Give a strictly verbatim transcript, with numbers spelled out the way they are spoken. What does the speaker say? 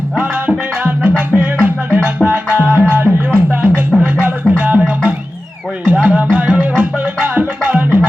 நானே நானே நன்னே நன்னே நன்னானா. அடி ஒட்டாஞ்சத்திர கடைசி நாடகம்மா. பொய்யாரமாகவே ஒன்பது நாளும் பழனி.